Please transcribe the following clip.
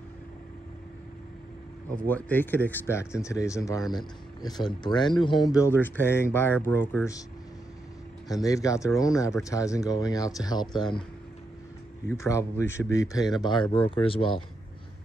Of what they could expect in today's environment. If a brand new home builder's paying buyer brokers and they've got their own advertising going out to help them, you probably should be paying a buyer broker as well.